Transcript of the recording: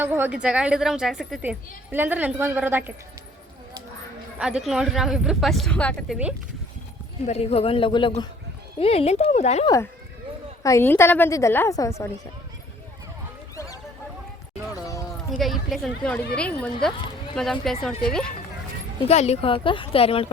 ಹೋಗಿ ಜಾಗ ಹಿಡಿದ್ರೆ ನಮ್ಗೆ ಜಾಗ ಸಿಗ್ತೈತಿ, ಇಲ್ಲಾಂದ್ರೆ ನಿಂತ್ಕೊಂಡು ಬರೋದಾಕೈತಿ. ಅದಕ್ಕೆ ನೋಡ್ರಿ, ನಾವಿಬ್ರು ಫಸ್ಟ್ ಹೋಗಾಕತ್ತೀವಿ. ಬರ್ರಿ, ಹೋಗೋಣ ಲಘು ಲಘು. ಏ, ಇಲ್ಲಿಂದ ಹೋಗೋದಾ ನೀವು? ಹಾಂ, ಇಲ್ಲಿಂದ ಬಂದಿದ್ದಲ್ಲ. ಸಾರಿ ಸಾರಿ. ಈಗ ಈ ಪ್ಲೇಸ್ ಅಂತ ನೋಡಿದಿರಿ, ಮುಂದೆ ಮತ್ತೊಂದು ಪ್ಲೇಸ್ ನೋಡ್ತೀವಿ. ಈಗ ಅಲ್ಲಿಗೆ ಹೋಗಕ್ಕೆ ತಯಾರಿ ಮಾಡ್ಕೊಂಡು.